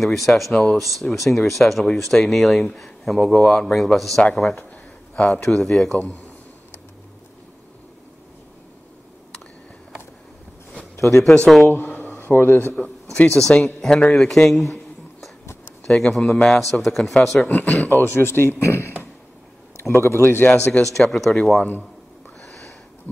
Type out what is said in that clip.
The recessional, we sing the recessional, but you stay kneeling, and we'll go out and bring the Blessed Sacrament to the vehicle. So the epistle for the Feast of St. Henry the King, taken from the Mass of the Confessor, Os Justi, Book of Ecclesiasticus, chapter 31.